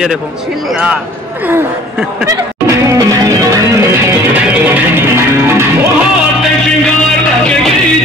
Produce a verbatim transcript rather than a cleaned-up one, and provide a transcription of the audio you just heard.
ये देखो। हाँ।